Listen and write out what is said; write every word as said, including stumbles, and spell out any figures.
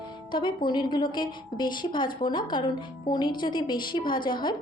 তবে পনিরগুলোকে বেশি ভাজবো না, কারণ পনির যদি বেশি ভাজা হয়।